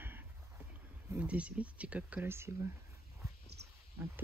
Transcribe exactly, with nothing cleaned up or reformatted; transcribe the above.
Вот здесь видите, как красиво. А